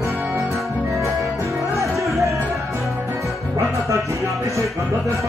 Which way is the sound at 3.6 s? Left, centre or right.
Right.